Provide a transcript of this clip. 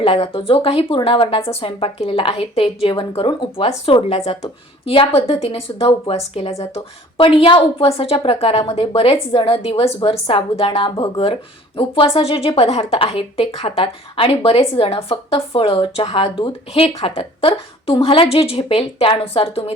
जातो. जो काही पूर्णावरणाचा स्वयंपाक केलेला आहे ते जेवण करून उपवास सोडला जातो. या पद्धतीने सुद्धा उपवास केला जातो. पण या उपवासाच्या प्रकारामध्ये बरेच जण दिवसभर साबुदाणा, भगर, उपवासाचे जे पदार्थ आहेत ते खातात आणि बरेच जण फक्त फळं, चहा, दूध हे खातात. तर तुम्हाला जे झेपेल त्यानुसार तुम्ही.